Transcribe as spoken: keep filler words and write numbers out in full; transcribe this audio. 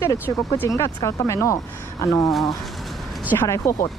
てる中国人が使うための、あのー、支払い方法。